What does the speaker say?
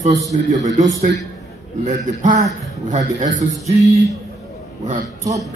First Lady of Edo State led the pack. We had the SSG, we had top.